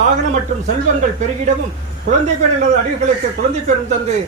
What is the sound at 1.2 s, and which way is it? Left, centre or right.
Speech, right.